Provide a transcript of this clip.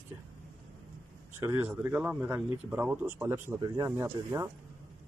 Συγχαρητήρια στα Τρίκαλα, μεγάλη νίκη, μπράβο τους, παλέψαν τα παιδιά, νέα παιδιά.